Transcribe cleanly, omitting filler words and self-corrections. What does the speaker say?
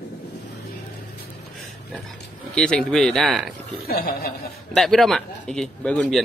Nah, iki sing duwe. Nah, iki. Entek piro, Mak? Iki bangun biyen.